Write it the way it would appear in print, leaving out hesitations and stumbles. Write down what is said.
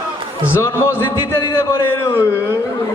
জন্ম দিতে দিতে পরে।